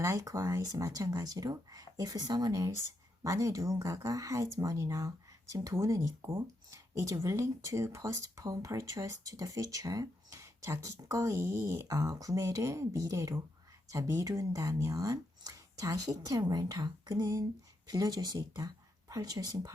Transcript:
Likewise, 마찬가지로 if someone else, 만약에 누군가가 has money now, 지금 돈은 있고 is willing to postpone purchase to the future, 자, 기꺼이 구매를 미래로 자, 미룬다면 자, he can lend out, 그는 빌려줄 수 있다. purchasing.